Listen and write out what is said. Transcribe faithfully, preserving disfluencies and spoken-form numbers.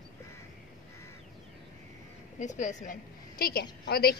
Displacement, ठीक है। और देखिए।